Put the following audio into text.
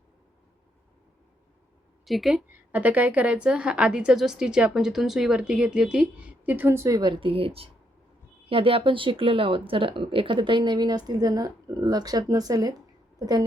ठीक आहे. आता काय करायचं, हा आधीचा जो स्टिच आहे आपण जिथून सुईवरती घेतली होती तिथून सुईवरती घ्यायची. हे आधी आपण शिकलेलो आहोत. जर एखाद्या ताई नवीन असतील ज्यांना लक्षात नसेल येत तर त्यांनी.